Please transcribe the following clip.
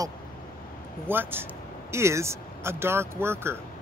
What is a Darkworker?